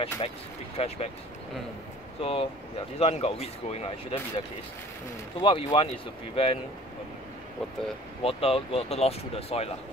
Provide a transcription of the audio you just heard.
Trash bags, big trash bags. So yeah, this one got weeds growing, it shouldn't be the case. So what we want is to prevent water loss through the soil lah.